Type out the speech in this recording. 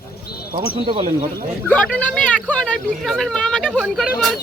কখন শুনতে পারলেন ঘটনা? ঘটনা আমি এখন ওই বিক্রমের মা আমাকে ফোন করে বলছে।